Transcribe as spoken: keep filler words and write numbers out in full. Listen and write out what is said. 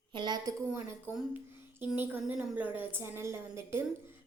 எல்லாத்துக்கும் வணக்கம். இன்றைக்கி வந்து நம்மளோட சேனலில் வந்துட்டு.